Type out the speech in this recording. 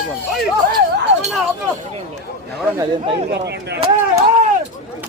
ఎవరన్నా?